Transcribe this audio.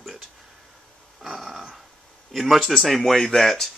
Bit. In much the same way that